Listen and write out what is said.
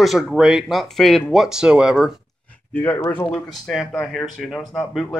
Colors are great, not faded whatsoever. You got original Lucas stamped on here, so you know it's not bootleg.